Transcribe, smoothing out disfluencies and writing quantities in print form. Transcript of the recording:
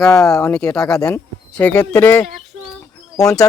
অনেকে টাকা দেন, সেক্ষেত্রে 50।